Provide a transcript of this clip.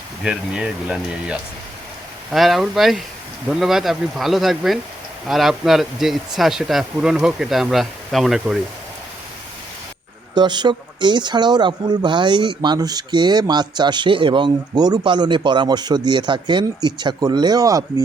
ঘের নিয়ে এগুলা নিয়েই আছি। হ্যাঁ রাহুল ভাই, ধন্যবাদ, আপনি ভালো থাকবেন আর আপনার যে ইচ্ছা সেটা পূরণ হোক, এটা আমরা কামনা করি। দর্শক, এছাড়াও রাফুল ভাই মানুষকে মাছ চাষে এবং গরু পালনে পরামর্শ দিয়ে থাকেন। ইচ্ছা করলেও আপনি